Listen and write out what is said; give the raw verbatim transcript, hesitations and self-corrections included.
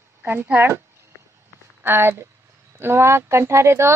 ᱠᱟᱱᱴᱷᱟᱲ᱾ ᱟᱨ ᱱᱚᱣᱟ ᱠᱟᱱᱴᱷᱟᱲ ᱨᱮᱫᱚ।